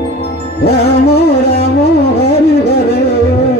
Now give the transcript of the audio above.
Ram Ram Hare Hare.